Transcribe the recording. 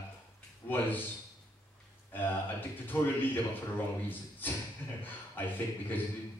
Was a dictatorial leader, but for the wrong reasons, I think, because